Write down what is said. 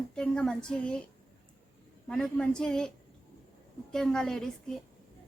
ముఖ్యంగా మంచిది, మనకు మంచిది, ముఖ్యంగా లేడీస్కి.